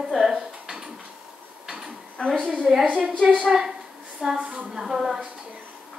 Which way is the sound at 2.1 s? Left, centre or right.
Left.